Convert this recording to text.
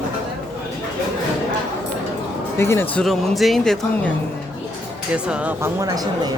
여기는 주로 문재인 대통령께서 방문하셨네요.